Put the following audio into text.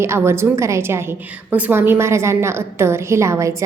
आवर्जून करायचे आहे. मग स्वामी महाराजांना अत्तर हे लावायचं.